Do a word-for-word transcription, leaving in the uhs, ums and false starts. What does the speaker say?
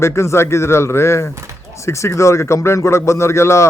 ಬೆಕ್ಕನ್ ಸಾಕಿದಿರಲ್ರಿ, ಸಿಕ್ ಸಿಕ್ದವ್ರಿಗೆ, complaint ಕೊಡಕ್ಕೆ ಬಂದವ್ರಿಗೆಲ್ಲ.